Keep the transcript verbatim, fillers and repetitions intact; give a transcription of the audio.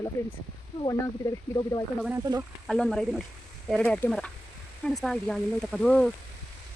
ಎಲ್ಲ ಫ್ರೆಂಡ್ಸ್, ಒಣಾಗ್ಬಿಟ್ಟಿದ್ದಾವೆ. ಬಿದೋ ಬಿದೋ ಆಯ್ಕೊಂಡು ಹೋಗೋಣ ಅಂತಂದು. ಅಲ್ಲೊಂದು ಮರ ಇದೆ ನೋಡಿ, ಎರಡೇ ಅಡಿಕೆ ಮರ ಕಾಣಿಸ್ತಾ ಇದೆಯಾ? ಎಲ್ಲೋಯ್ತಪ್ಪ ಅದು?